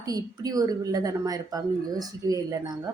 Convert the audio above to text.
இப்படி ஒரு வில்லத்தனமாக இருப்பாங்கன்னு யோசிக்கவே இல்லை நாங்கள்.